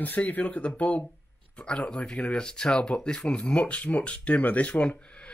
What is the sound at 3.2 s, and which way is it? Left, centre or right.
Speech, left.